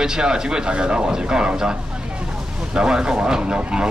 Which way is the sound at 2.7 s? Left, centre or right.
Right.